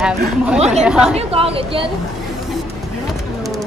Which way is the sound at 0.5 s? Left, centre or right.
Centre.